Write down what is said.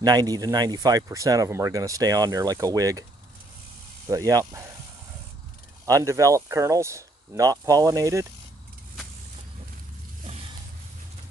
90 to 95% of them are going to stay on there like a wig. But yep, undeveloped kernels, not pollinated.